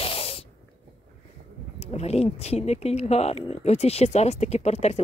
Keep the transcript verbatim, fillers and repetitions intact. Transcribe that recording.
Валентин, який гарний. Оці ще зараз такі портрети.